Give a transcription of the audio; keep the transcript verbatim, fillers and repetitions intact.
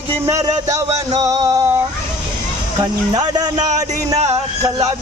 ಮೆರೆದವನೋ, ಕನ್ನಡ ನಾಡಿನ ಕಲಾ.